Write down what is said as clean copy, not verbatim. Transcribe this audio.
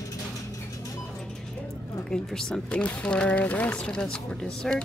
Looking for something for the rest of us for dessert.